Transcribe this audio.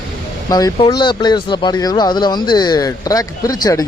நம்ம இப்போ உள்ள பிளேயர்ஸில் பாடிக்கிறத விட அதில் வந்து ட்ராக் பிரித்து அடிக்க.